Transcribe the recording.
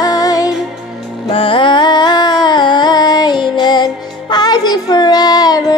Mine, and I see forever.